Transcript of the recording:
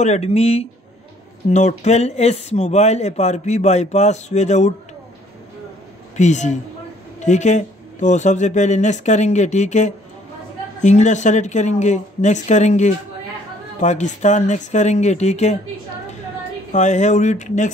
Redmi Note 12S mobile FRP bypass without PC, ठीक है। तो सबसे पहले नेक्स्ट करेंगे, ठीक है, इंग्लिश सेलेक्ट करेंगे, नेक्स्ट करेंगे, पाकिस्तान नेक्स्ट करेंगे, ठीक है, I have read next.